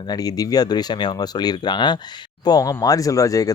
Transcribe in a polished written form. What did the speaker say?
நடிகை திவ்யா துரைசாமி அவங்க சொல்லியிருக்கிறாங்க. இப்போ அவங்க மாரி செல்வராஜ்.